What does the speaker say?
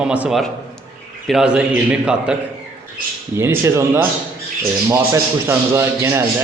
Maması var. Biraz da irmik kattık. Yeni sezonda muhabbet kuşlarımıza genelde.